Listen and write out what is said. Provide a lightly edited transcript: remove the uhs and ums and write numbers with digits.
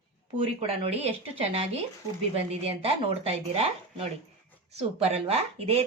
ಪೂರಿ ಕೂಡ ನೋಡಿ ಎಷ್ಟು ಚೆನ್ನಾಗಿ ಉಬ್ಬಿ ಬಂದಿದೆ ಅಂತ ನೋಡ್ತಾ ಇದ್ದೀರಾ ನೋಡಿ, ಸೂಪರ್ ಅಲ್ವಾ? ಇದೇ.